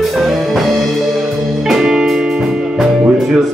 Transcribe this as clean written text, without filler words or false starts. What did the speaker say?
We just